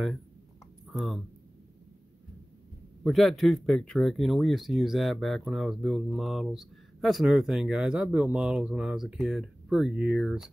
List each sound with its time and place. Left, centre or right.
0.8 s speech: centre
3.0 s speech: centre